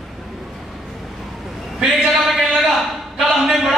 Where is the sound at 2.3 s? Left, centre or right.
Centre.